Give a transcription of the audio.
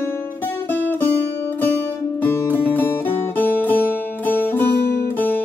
(no speech)